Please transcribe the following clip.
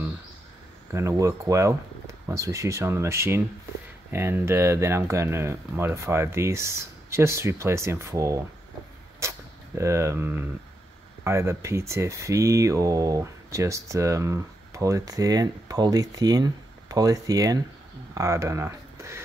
going to work well once we switch on the machine. And then I'm going to modify this, just replace them for either PTFE or just polythene, I don't know.